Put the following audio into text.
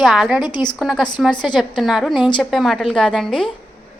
Already తీసుకున్న కస్టమర్సే చెప్తున్నారు, నేను చెప్పే మాటలు కాదండి.